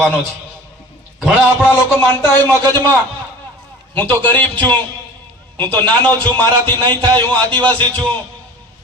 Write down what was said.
છે. ઘણા આપણા લોકો માનતા હોય મગજમાં, હું તો ગરીબ છું, હું તો નાનો છું, મારાથી નહીં થાય, હું આદિવાસી છું.